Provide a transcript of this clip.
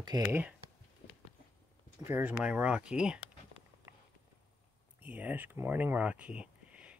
Okay, there's my Rocky. Yes, good morning, Rocky.